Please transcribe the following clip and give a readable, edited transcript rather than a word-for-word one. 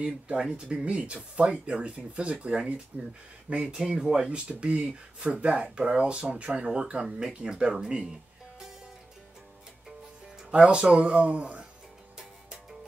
I need to be me to fight everything physically. I need to maintain who I used to be for that, but I also am trying to work on making a better me. I also,